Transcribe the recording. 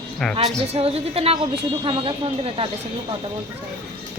আর যে সহযোগিতা না করবে, শুধু খামাখা ফোন দেবে, তাদের সঙ্গে কথা বলতে চাই না।